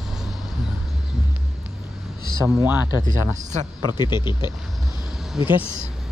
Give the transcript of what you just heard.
Semua ada di sana, set per titik-titik. Oke guys.